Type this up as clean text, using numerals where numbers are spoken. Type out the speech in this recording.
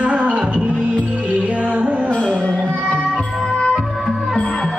พี่